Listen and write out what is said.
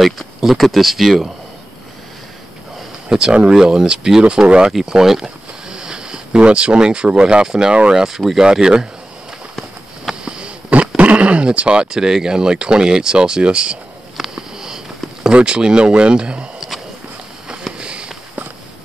Like, look at this view. It's unreal in this beautiful rocky point. We went swimming for about half an hour after we got here. It's hot today again, like 28 Celsius. Virtually no wind.